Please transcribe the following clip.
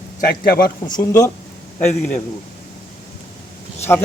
চারটা বাট খুব সুন্দর। এইদিকে নিয়ে দেবো সাথে।